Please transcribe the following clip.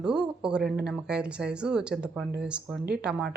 ఒక 2 నిమ్మకాయల సైజు చింతపండు వేసుకోండి. టమాటా.